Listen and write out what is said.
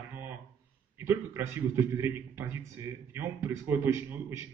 Оно не только красиво с точки зрения композиции, в нем происходит очень, очень.